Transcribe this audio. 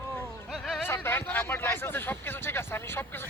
Sir দেখেন, আমার লাইসেন্সে সবকিছু ঠিক আছে, আমি সবকিছু।